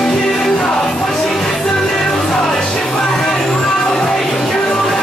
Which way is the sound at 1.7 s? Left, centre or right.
Centre.